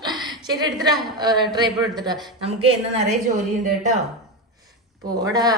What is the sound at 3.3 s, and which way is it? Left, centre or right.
Speech, right.